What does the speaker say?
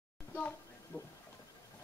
Non. Bon.